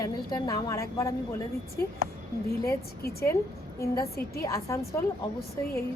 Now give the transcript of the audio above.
চ্যানেলটার নাম আরেকবার আমি বলে দিচ্ছি, Village Kitchen in the City Asansol. অবশ্যই এই